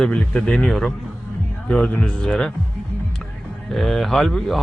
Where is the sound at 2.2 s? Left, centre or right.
Centre.